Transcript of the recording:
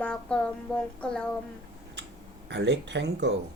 กลมวงกลม A rectangle.